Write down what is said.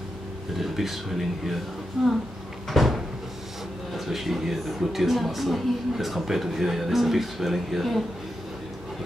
There's a big swelling here. Especially here, the gluteus muscle. As compared to here, yeah, there's a big swelling here.